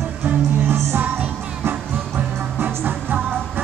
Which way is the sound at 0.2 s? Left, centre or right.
Right.